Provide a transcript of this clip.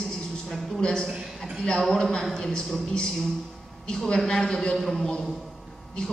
Y sus fracturas, aquí la horma y el estropicio. Dijo Bernardo de otro modo. Dijo